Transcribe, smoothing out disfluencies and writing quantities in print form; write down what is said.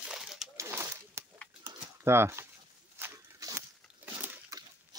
Tá.